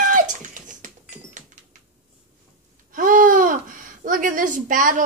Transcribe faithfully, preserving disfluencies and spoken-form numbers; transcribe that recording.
Oh, look at this battle.